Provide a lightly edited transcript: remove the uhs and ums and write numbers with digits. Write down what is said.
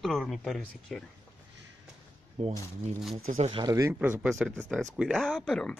Otro dormitorio si quieren. Bueno, miren, este es el jardín. Por supuesto, ahorita está descuidado, pero